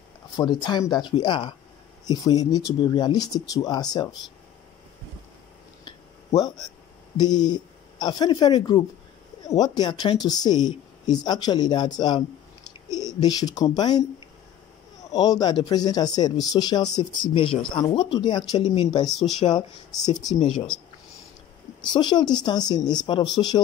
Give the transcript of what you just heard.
for the time that we are, if we need to be realistic to ourselves. Well, the Afenifere group, what they are trying to say is actually that they should combine all that the president has said with social safety measures. And what do they actually mean by social safety measures? Social distancing is part of social